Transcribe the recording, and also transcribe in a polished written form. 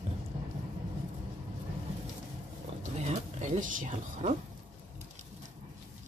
نطويها على الجهة الأخرى.